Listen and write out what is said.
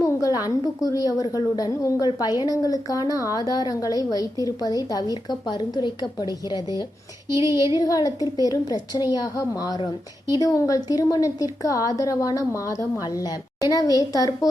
உங்கள் அன்புக்குரியவர்களுடன் உங்கள் பயணங்களுக்கான ஆதாரங்களை வைத்திருப்பதை தவிர்க்க பரிந்துரைக்கப்படுகிறது. இது எதிர்காலத்தில் பெரும் பிரச்சனையாக மாறும். இது உங்கள் திருமணத்திற்கு ஆதரவான மாதம் அல்ல. எனவே தற்போது.